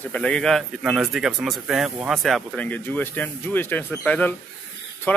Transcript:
रुपये लगेगा, इतना नज़दीक आप समझ सकते हैं। वहाँ से आप उतरेंगे जू स्टैंड, जू स्टैंड से पैदल थोड़ा।